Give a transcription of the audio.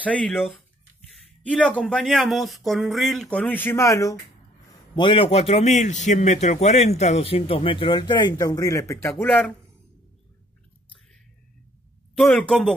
Hilos. Y lo acompañamos con un reel, con un Shimano, modelo 4000, 100 metros 40, 200 metros del 30, un reel espectacular. Todo el combo.